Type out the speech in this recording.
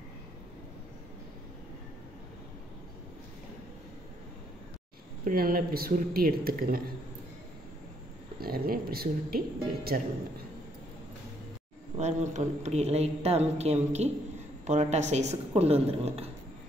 இப்படி நல்லா இப்படி சுருட்டி எடுத்துக்குங்க. பாருங்க, இப்படி சுருட்டி இப்படி வச்சிடணுங்க. பாருங்க, இப்போ இப்படி லைட்டாக அமுக்கி அமுக்கி பரோட்டா சைஸுக்கு கொண்டு வந்துடுங்க.